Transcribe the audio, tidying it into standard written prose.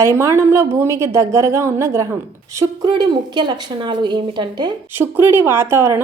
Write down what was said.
పరిమాణంలో భూమికి దగ్గరగా ఉన్న గ్రహం. శుక్రుడి ముఖ్య లక్షణాలు ఏమిటంటే, శుక్రుడి వాతావరణం.